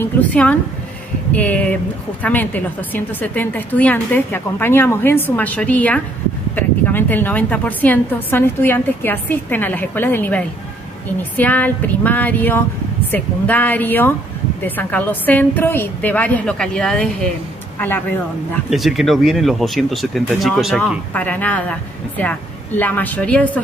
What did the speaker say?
Inclusión, justamente los 270 estudiantes que acompañamos, en su mayoría, prácticamente el 90%, son estudiantes que asisten a las escuelas del nivel inicial, primario, secundario, de San Carlos Centro y de varias localidades a la redonda. Es decir, que no vienen los 270 chicos aquí. No, para nada. O sea, la mayoría de esos